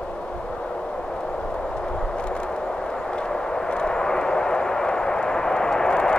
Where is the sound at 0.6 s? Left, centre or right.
Centre.